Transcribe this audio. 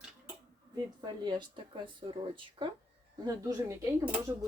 Від Валєш така сорочка. Вона дуже м'якенька, може бути.